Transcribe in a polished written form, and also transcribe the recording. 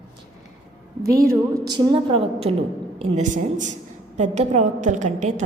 వీరు చిన్న ప్రవక్తలు, in the sense పెద్ద ప్రవక్తల కంటే.